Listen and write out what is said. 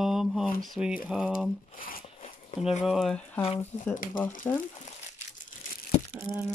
Home, home sweet home. And a row of houses at the bottom. And then